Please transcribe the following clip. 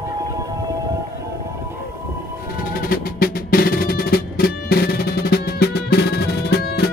(no speech)